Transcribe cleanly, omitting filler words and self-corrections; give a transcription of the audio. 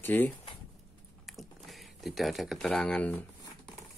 Tidak ada keterangan.